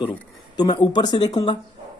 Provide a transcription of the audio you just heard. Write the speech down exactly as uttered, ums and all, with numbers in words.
करूं तो मैं ऊपर से देखूंगा।